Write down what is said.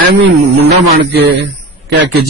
وی منڈا بن کے کہہ کے۔